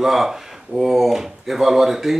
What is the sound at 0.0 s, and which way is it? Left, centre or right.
Speech, centre.